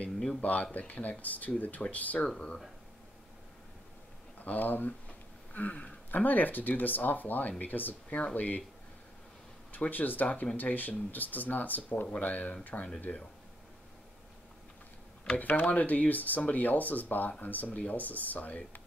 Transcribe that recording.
New bot that connects to the Twitch server. I might have to do this offline because apparently Twitch's documentation just does not support what I am trying to do. Like, if I wanted to use somebody else's bot on somebody else's site,